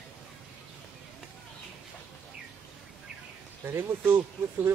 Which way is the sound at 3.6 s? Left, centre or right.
Right.